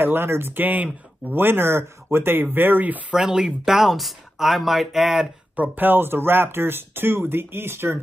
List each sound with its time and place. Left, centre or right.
0.0 s speech: right
1.3 s speech: right
3.2 s speech: centre
5.6 s speech: right